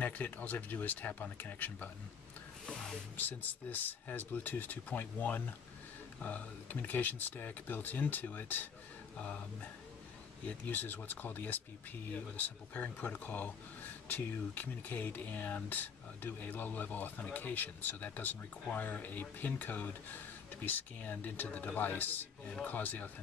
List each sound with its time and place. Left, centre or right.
0.0 s speech: left
2.6 s music: centre
3.2 s speech: left
10.4 s speech: left